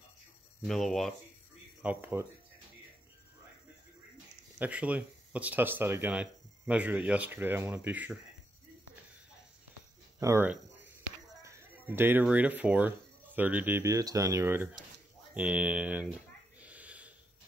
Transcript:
milliwatt output. Actually, let's test that again. I measured it yesterday. I want to be sure. All right. Data rate of 4, 30 dB attenuator, and